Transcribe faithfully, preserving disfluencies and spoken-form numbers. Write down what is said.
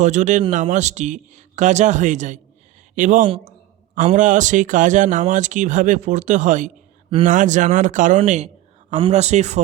ফজরের নামাজটি কাজা হয়ে যায় এবং আমরা সেই কাজা নামাজ কীভাবে পড়তে হয় না জানার কারণে আমরা সেই।